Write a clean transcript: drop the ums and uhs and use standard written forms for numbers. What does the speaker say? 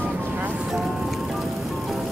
Castle.